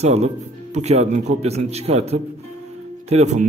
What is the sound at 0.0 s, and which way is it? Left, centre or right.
Speech, right.